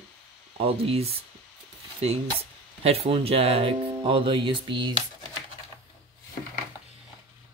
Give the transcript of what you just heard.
All these things, headphone jack, all the USBs.